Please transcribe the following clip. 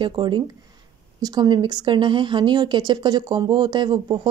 According इसको हमने mix करना है। हनी और केचप का जो कॉम्बो होता है वो बहुत।